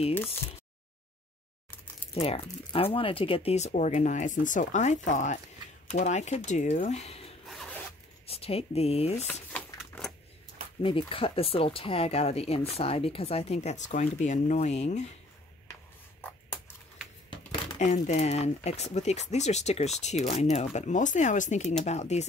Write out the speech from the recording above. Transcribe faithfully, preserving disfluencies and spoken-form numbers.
These. There. I wanted to get these organized, and so I thought what I could do is take these, maybe cut this little tag out of the inside because I think that's going to be annoying. And then with the, these are stickers too, I know, but mostly I was thinking about these.